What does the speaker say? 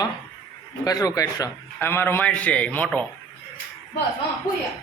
કચરું કાઢશો. આ મારો માર છે મોટો. બસ, હા, પૂયા.